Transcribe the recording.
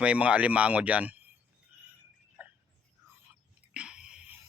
May mga alimango dyan.